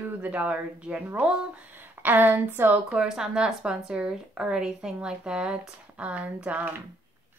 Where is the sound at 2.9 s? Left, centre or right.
Centre.